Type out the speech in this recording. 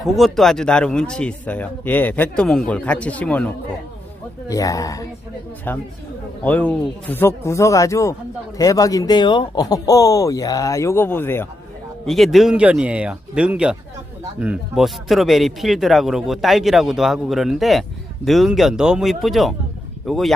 그것도 아주 나름 운치 있어요. 예, 백두몽골 같이 심어놓고. 이야, 참. 어유, 구석구석 아주 대박인데요. 오호, 야, 요거 보세요. 이게 능견이에요. 능견. 뭐 스트로베리 필드라고 그러고 딸기라고도 하고 그러는데 능견 너무 이쁘죠? 요거.